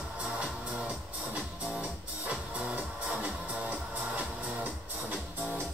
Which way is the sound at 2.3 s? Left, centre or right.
Right.